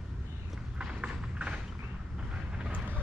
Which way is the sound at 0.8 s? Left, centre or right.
Right.